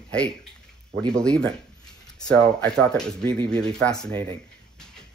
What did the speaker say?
Hey, what do you believe in? So I thought that was really, really fascinating.